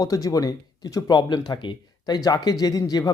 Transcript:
জীবনে কিছু প্রবলেম থাকে, তাই যাকে যেদিন যেভাবে।